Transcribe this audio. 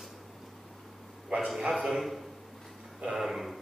Once we have them,